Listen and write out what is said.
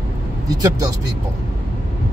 You tip those people.